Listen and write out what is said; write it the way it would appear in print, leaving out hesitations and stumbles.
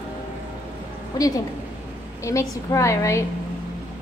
What do you think? It makes you cry, right?